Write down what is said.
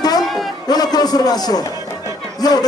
Doon wala confirmation yow.